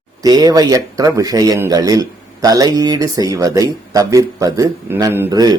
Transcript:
தேவையற்ற விஷயங்களில் தலையீடு செய்வதை தவிர்ப்பது நன்று.